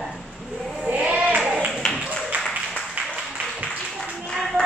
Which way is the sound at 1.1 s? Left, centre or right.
Right.